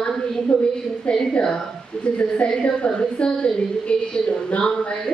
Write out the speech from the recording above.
Gandhi Information Center, which is a center for research and education on non-violence.